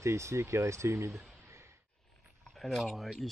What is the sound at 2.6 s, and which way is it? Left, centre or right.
Speech, centre.